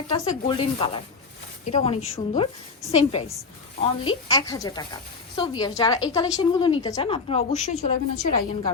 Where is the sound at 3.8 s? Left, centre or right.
Centre.